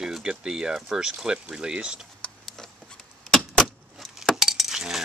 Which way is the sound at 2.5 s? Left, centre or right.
Centre.